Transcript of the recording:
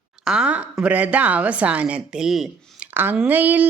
ആ വ്രതാവസാനത്തിൽ അങ്ങയിൽ